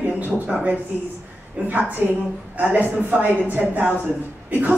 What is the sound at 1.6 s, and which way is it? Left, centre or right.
A woman's voice, right.